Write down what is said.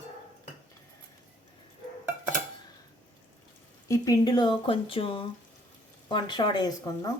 ఈ పిండిలో కొంచెం వంట సోడా వేసుకుందాం.